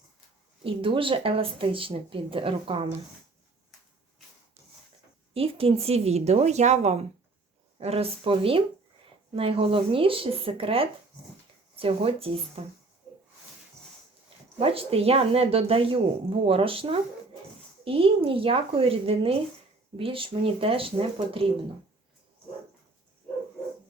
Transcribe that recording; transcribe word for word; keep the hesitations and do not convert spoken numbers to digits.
І дуже еластичне під руками. І в кінці відео я вам розповім найголовніший секрет цього тіста. Бачите, я не додаю борошна і ніякої рідини більш мені теж не потрібно.